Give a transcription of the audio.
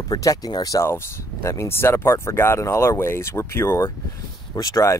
Protecting ourselves. That means set apart for God in all our ways. We're pure. We're striving.